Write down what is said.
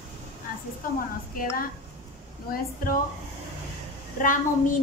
Así es como nos queda nuestro ramo mini.